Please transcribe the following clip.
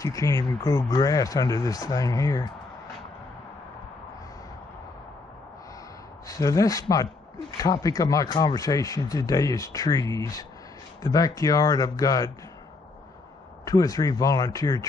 You can't even grow grass under this thing here. So that's my topic of my conversation today is trees. The backyard, I've got 2 or 3 volunteer